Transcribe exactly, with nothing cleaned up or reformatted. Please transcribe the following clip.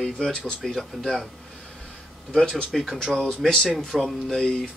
Vertical speed up and down. The vertical speed control is missing from the